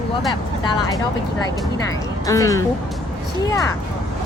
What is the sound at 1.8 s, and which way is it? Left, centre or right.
Speech, centre.